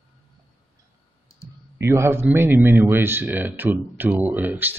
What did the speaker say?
You have many, many ways to extract.